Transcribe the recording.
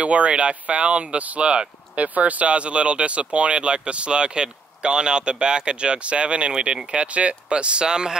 Worried, I found the slug. At first I was a little disappointed, like the slug had gone out the back of jug 7 and we didn't catch it, but somehow